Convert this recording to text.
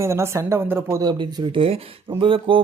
எதனா சண்டை வந்துட போகுது அப்படின்னு சொல்லிட்டு ரொம்பவே.